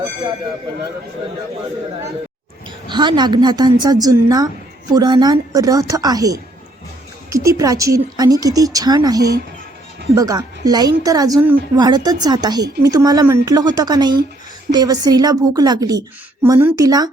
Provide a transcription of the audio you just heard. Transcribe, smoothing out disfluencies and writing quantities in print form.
हा नागनाथांचा जुना पुराणा रथ आहे. किती प्राचीन आणि किती छान आहे बघा. लाईन तर अजून वाढतच जात आहे. मी तुम्हाला म्हटलं होतं का नाही? देवश्रीला भूक लागली म्हणून तिला.